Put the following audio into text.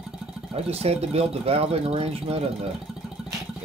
I just had to build the valving arrangement and the